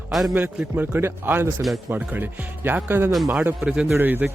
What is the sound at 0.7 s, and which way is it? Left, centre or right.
Speech, right.